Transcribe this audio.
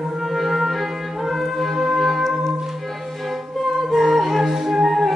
Now thou hast.